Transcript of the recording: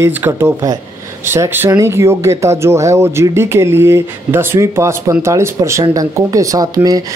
As cut off है। शैक्षणिक योग्यता जो है वो जीडी के लिए 10वीं पास 45% अंकों के साथ में।